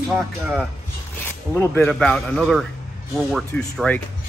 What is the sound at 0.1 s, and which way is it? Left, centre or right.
Speech, centre.